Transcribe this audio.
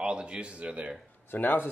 All the juices are there. So now it's